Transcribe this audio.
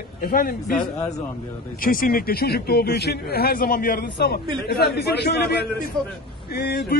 Efendim biz her zaman bir aradayız. Kesinlikle çocuk da olduğu için her zaman bir aradayız ama efendim bizim şöyle bir.